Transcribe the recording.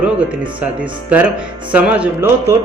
పురోగతిని సాధిస్తారు. సమాజంలో తోటి